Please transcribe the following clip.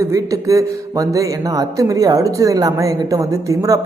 வீட்டுக்கு வந்து என்ன அத்துமீறி அடிச்சது இல்லாமல் என்கிட்ட வந்து திமிரா.